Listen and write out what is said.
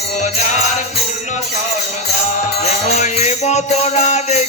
যার পূর্ণ শশধর। এ মথুরা।